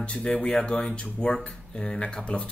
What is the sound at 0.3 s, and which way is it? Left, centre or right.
Speech, left.